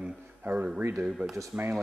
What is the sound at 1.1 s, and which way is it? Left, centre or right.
Speech, centre.